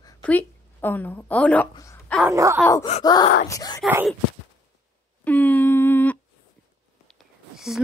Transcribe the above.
Please. Oh no. Oh no. Oh no. Oh. Oh, this is